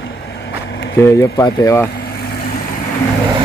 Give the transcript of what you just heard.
Ok, yuav pais pem.